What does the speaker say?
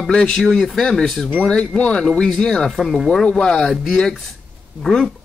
Bless you and your family. This is 181 Louisiana from the Worldwide DX Group.